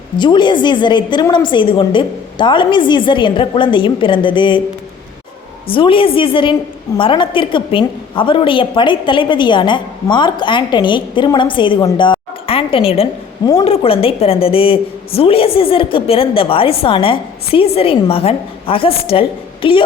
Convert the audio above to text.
Julius சீசரை திருமணம் செய்து கொண்டு தாலமி சீசர் என்ற குழந்தையும் பிறந்தது. ஜூலியஸ் சீசரின் மரணத்திற்கு பின் அவருடைய படைத்தளபதியான மார்க் ஆண்டனியை திருமணம் செய்து கொண்டார். மார்க் ஆண்டனியுடன் 3 குழந்தை பிறந்தது. ஜூலியஸ் சீசருக்கு பிறந்த வாரிசான சீசரின் மகன் அகஸ்டல்.